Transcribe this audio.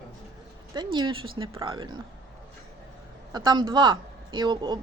Та ні, він щось неправильно. А там два. І